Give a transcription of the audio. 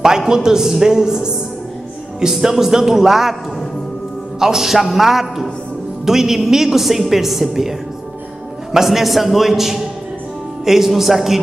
Pai, quantas vezes estamos dando lado ao chamado do inimigo sem perceber. Mas nessa noite, eis-nos aqui.